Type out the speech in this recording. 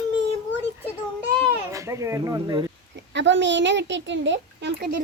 മീൻ പൊടിച്ചതുണ്ട്. അപ്പൊ മീനെ കിട്ടിയിട്ടുണ്ട്. നമുക്കിത്.